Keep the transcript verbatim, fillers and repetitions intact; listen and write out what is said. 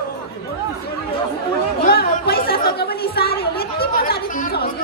यो पैसासँग पनि साडीहरूले यति मजाले धुन्छ।